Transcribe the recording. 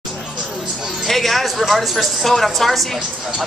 Hey guys, we're Artist vs. Poet. I'm Tarcy. I'm